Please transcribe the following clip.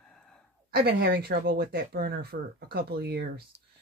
I've been having trouble with that burner for a couple of years.